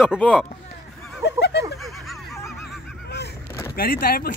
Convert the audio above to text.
ꯌꯧꯔꯕꯣ? ꯒꯥꯔꯤ ꯇꯥꯌꯔ꯫